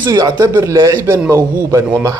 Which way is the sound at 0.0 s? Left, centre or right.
Centre.